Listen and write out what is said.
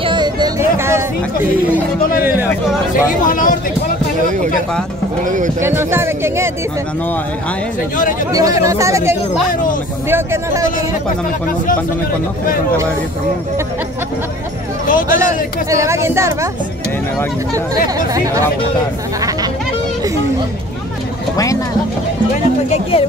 Seguimos a la orden. ¿Cuál ¿Qué pasa? Que no sabe quién es, dice. No, él. Dijo que no sabe quién es. Dijo que no sabe quién es. Cuando me conozca, entonces va a ver otro mundo. Se le va a guindar, ¿va? Me va a guindar. Me va a gustar. Buena. Bueno, pues ¿qué quiere?